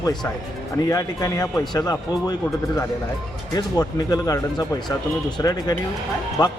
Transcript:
पैसा आहे आणि या ठिकाणी ह्या पैशाचा अपव्यय कुठेतरी झालेला आहे. हेच बॉटनिकल गार्डनचा पैसा तुम्ही दुसऱ्या ठिकाणी बाग.